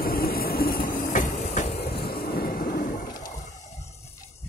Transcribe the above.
(no speech)